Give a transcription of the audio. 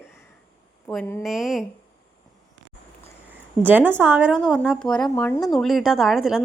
പൊന്നേ, ജനസാഗരം എന്ന് പറഞ്ഞാൽ പോരാ, മണ്ണ് നുള്ളിയിട്ടാൽ താഴത്തില്ല.